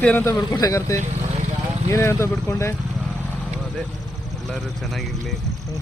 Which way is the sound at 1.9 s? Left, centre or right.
Left.